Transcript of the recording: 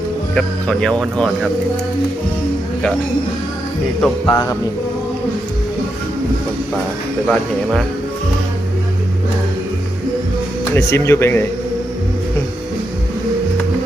กับข้าวเหนียวฮ้อนๆครับนี่ ก็ นี่ต้มปลาครับนี่ ต้มปลาไปบ้านแหมา นี่ซิมอยู่เป็นไง